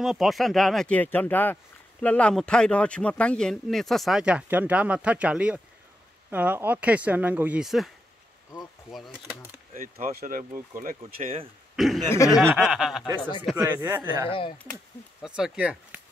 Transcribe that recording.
Muab pov sab nrad na ces cov nrad laj laj mus thaij rau tsis muaj teeb ces nej txhob xav cas, cov nrad mas thaj tsam li ob case 28 xwb. Thov sawv daws mus kom like kom share. Subscribe thiab.